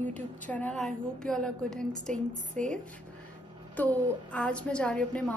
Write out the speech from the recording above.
YouTube channel. I hope you all are good and staying safe. तो आज मैं जा रही हूँ अपने।